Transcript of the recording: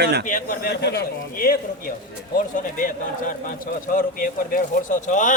રૂપિયા એક વાર બે 1 રૂપિયો 1600 ને 2 3 4 5 6 6 રૂપિયા એક વાર બે 1606.